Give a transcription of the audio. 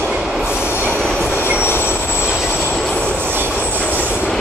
(no speech)